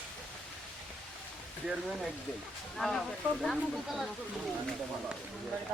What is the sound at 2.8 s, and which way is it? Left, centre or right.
Speech, centre.